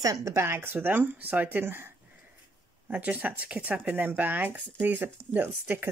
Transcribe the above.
Sent the bags with them, so I just had to kit up in them bags. These are little stickers.